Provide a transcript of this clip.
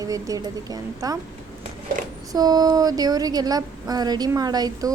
ನೈವೇದ್ಯ ಇಡೋದಕ್ಕೆ ಅಂತ. So ದೇವರಿಗೆಲ್ಲ ready ಮಾಡಾಯಿತು.